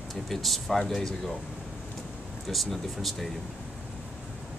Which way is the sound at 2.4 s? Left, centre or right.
Centre.